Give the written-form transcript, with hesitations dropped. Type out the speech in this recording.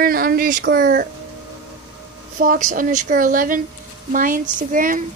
Underscore Fox underscore 11, my Instagram.